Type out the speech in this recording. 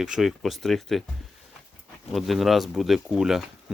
Якщо їх постригти один раз, буде куля.